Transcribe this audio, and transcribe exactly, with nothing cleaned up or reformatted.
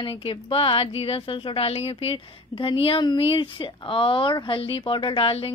के बाद जीरा सरसों डालेंगे, फिर धनिया मिर्च और हल्दी पाउडर डाल देंगे।